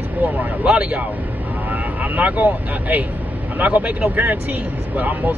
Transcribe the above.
More around a lot of y'all. I'm not gonna, hey, I'm not gonna make no guarantees, but I'm most